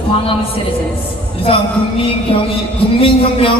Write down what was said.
Gwanghwamun citizens. 이상 국민혁명.